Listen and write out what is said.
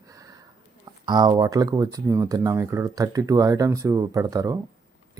ఆ హోటల్కి వచ్చి మేము తిన్నాము. ఇక్కడ 32 ఐటమ్స్ పెడతారు.